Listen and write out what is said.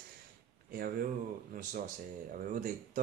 E avevo, non so se avevo detto.